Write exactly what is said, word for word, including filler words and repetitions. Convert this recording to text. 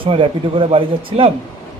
সময় র্যাপিডো করে বাড়ি যাচ্ছিলাম।